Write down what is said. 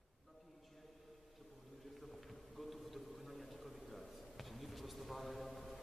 Napięcie, co powoduje, że jestem gotów do wykonania jakiejkolwiek reakcji. Czyli niewyprostowany.